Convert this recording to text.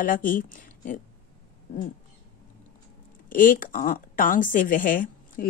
हालांकि एक टांग से वह।